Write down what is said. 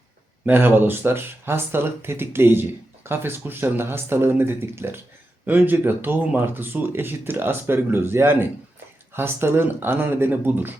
Merhaba dostlar. Hastalık tetikleyici. Kafes kuşlarında hastalığı ne tetikler? Öncelikle tohum artı su eşittir aspergilloz. Yani hastalığın ana nedeni budur.